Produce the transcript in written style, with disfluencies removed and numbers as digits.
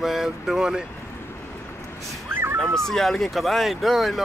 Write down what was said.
Man, doing it. And I'm gonna see y'all again, cause I ain't done, you know.